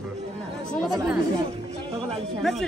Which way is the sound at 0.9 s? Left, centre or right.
Centre.